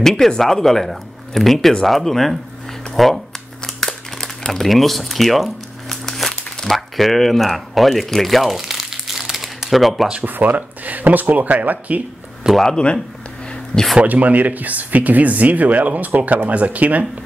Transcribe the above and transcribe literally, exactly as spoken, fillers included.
Bem pesado, galera. É bem pesado, né? Ó. Abrimos aqui, ó. Bacana. Olha que legal. Jogar o plástico fora. Vamos colocar ela aqui do lado, né? De, de maneira que fique visível ela. Vamos colocar ela mais aqui, né?